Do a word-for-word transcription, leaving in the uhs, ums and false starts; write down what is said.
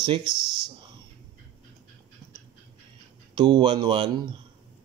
Six two one one.